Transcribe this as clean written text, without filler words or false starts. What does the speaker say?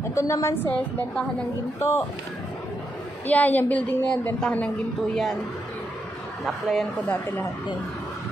Ito naman sis, bentahan ng ginto. Yan, yung building na yan, bentahan ng ginto yan. Na-applyan ko dati lahat din.